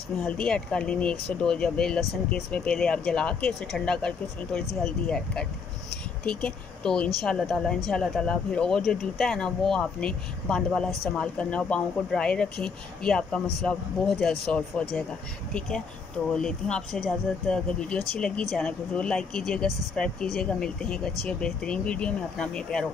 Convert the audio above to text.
इसमें हल्दी ऐड कर लेनी, 102 जबे लहसुन के इसमें पहले आप जला के उसे ठंडा करके उसमें थोड़ी सी हल्दी ऐड कर दें, ठीक है। तो इंशाअल्लाह ताला फिर और जो जूता है ना वो आपने बंद वाला इस्तेमाल करना और पाँव को ड्राई रखें, ये आपका मसला बहुत जल्द सॉल्व हो जाएगा, ठीक है। तो लेती हूँ आपसे इजाज़त। अगर वीडियो अच्छी लगी चैनल को ज़रूर लाइक कीजिएगा, सब्सक्राइब कीजिएगा। मिलते हैं एक अच्छी और बेहतरीन वीडियो में। अपना अपने प्यारों।